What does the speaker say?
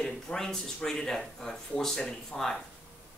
It brings is rated at 475.